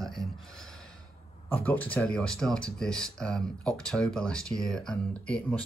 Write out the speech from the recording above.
That in. I've got to tell you, I started this October last year, and it must